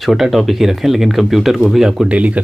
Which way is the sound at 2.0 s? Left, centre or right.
Right.